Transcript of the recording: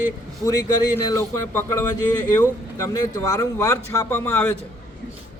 પૂરી કરીને લોકોને પકડવા જઈએ એવું તમને વારંવાર છાપવામાં આવે છે.